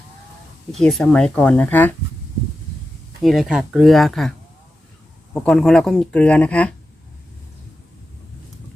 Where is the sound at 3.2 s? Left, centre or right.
Centre.